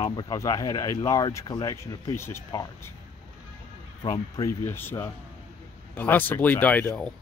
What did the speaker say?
Because I had a large collection of pieces parts from previous possibly Didel.